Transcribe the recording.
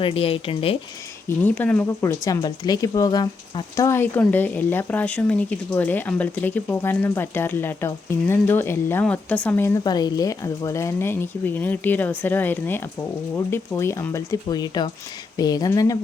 Ready ആയിട്ടുണ്ട്. ഇനിയിപ്പോൾ നമുക്ക് കുളിച്ച് അമ്പലത്തിലേക്ക് പോകാം. അത്തമായിക്കൊണ്ട് എല്ലാ പ്രാവശ്യവും എനിക്കിതുപോലെ അമ്പലത്തിലേക്ക് പോകാനൊന്നും പറ്റാറില്ല കേട്ടോ. ഇന്നെന്തോ എല്ലാം ഒത്ത സമയമെന്ന് പറയില്ലേ, അതുപോലെ തന്നെ എനിക്ക് വീണ് കിട്ടിയൊരു അവസരമായിരുന്നേ. അപ്പോൾ ഓടിപ്പോയി അമ്പലത്തിൽ പോയി കേട്ടോ. വേഗം തന്നെ.